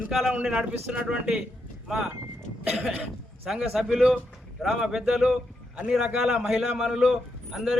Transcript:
వెనకాల ఉండి నడిపిస్తున్నటువంటి మా సంఘ సభ్యులు, గ్రామ పెద్దలు, అన్ని రకాల మహిళా మనులు అందరి.